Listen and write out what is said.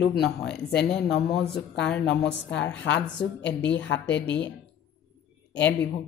লোপ নহয়। যেনে নম যোগ কাৰ নমস্কাৰ, হাত যোগ এদি হাতেদি, এ বিভক্তি।